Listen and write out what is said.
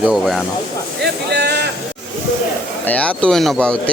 જો ભાઈ આનો. ભાઈ, આ તુવેરનો ભાવ.